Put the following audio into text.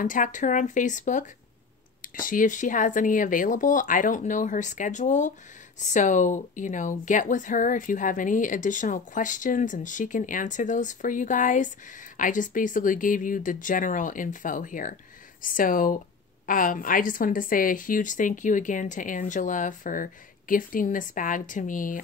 Contact her on Facebook. See if she has any available. I don't know her schedule. So, you know, get with her if you have any additional questions and she can answer those for you guys. I just basically gave you the general info here. So I just wanted to say a huge thank you again to Angela for gifting this bag to me.